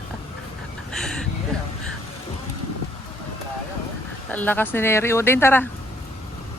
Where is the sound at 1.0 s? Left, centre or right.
Centre.